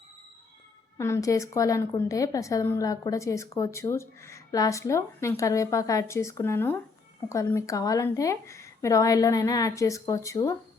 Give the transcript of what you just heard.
మనం చేసుకోవాలనుకుంటే ప్రసాదం లాగా కూడా చేసుకోవచ్చు. లాస్ట్లో నేను కరివేపాకు యాడ్ చేసుకున్నాను. ఒకవేళ మీకు కావాలంటే మీరు ఆయిల్లోనైనా యాడ్ చేసుకోవచ్చు.